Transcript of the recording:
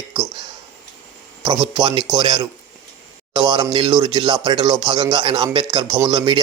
ప్రభుత్వాన్ని కోరారు. మంగళవారం నెల్లూరు జిల్లా పర్యటనలో భాగంగా ఆయన అంబేద్కర్ భవన్లో మీడియా.